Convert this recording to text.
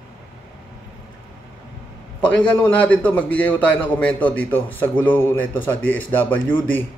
Pakinggan natin to, magbigay tayo ng komento dito sa gulo na ito sa DSWD.